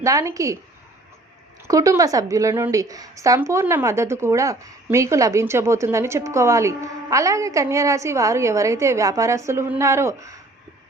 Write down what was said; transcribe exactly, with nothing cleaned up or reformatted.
దానికి కుటుంబ సభ్యుల నుండి సంపూర్ణ మద్దతు కూడా మీకు లభించబోతుందని చెప్పుకోవాలి. అలాగే కన్యరాశి వారు ఎవరైతే వ్యాపారస్తులు ఉన్నారో.